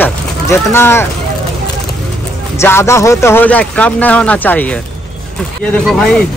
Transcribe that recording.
जितना ज़्यादा हो तो हो जाए, कम नहीं होना चाहिए। ये देखो भाई।